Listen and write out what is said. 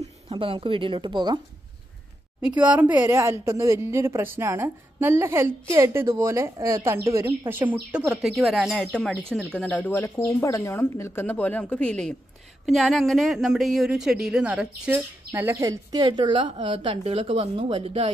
അപ്പോൾ നമുക്ക് വീഡിയോയിലോട്ട് പോകാം. മിക്കവാറും പേരെ അലട്ടുന്ന വലിയൊരു പ്രശ്നമാണ്. നല്ല ഹെൽത്തി ആയിട്ട് ഇതുപോലെ തണ്ട് വരും, പക്ഷെ മുട്ട് പുറത്തേക്ക് വരാനായിട്ട് മടിച്ചു നിൽക്കുന്നുണ്ട്. അതുപോലെ കൂമ്പടഞ്ഞോണം നിൽക്കുന്ന പോലെ നമുക്ക് ഫീൽ ചെയ്യും. അപ്പം ഞാനങ്ങനെ നമ്മുടെ ഈ ഒരു ചെടിയിൽ നിറച്ച് നല്ല ഹെൽത്തി ആയിട്ടുള്ള തണ്ടുകളൊക്കെ വന്നു വലുതായി.